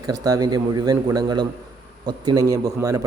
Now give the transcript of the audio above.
കർത്താവിന്റെ മുഴുവൻ ഗുണങ്ങളും ഒത്തിണങ്ങിയ ബഹുമാനപ്പെട്ട.